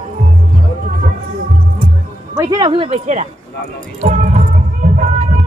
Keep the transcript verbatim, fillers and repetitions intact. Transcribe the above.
बैठे रहो, बैठे रहा।